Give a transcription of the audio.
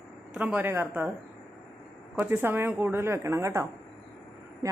ഇത്രയും പോരെ കറുത്തത്. കുറച്ച് സമയം കൂടുതൽ വെക്കണം കേട്ടോ.